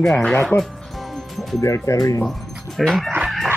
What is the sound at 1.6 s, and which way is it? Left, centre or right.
Speech, left.